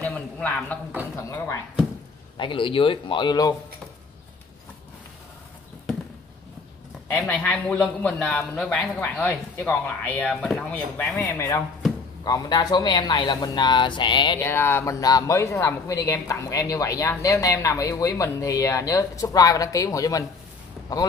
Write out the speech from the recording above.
Nên mình cũng làm nó cũng cẩn thận đó các bạn. Đây cái lưỡi dưới mở vô luôn. Em này 20 lần của mình mình mới bán thôi các bạn ơi, chứ còn lại mình không bao giờ mình bán mấy em này đâu. Còn đa số mấy em này là mình mới làm một mini game tặng một em như vậy nha. Nếu anh em nào mà yêu quý mình thì nhớ subscribe và đăng ký ủng hộ cho mình. Và có.